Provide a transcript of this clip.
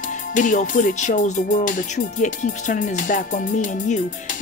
Video footage shows the world the truth, yet keeps turning his back on me and you.